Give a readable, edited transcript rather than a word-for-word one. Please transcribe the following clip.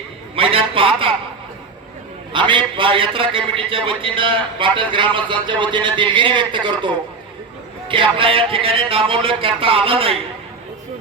मैदान पाहतात. आम्ही यात्रा कमिटीच्या वतीनं, पाटस ग्रामस्थांच्या वतीनं दिलगिरी व्यक्त करतो की आपला या ठिकाणी नामोल्लेख करता आला नाही.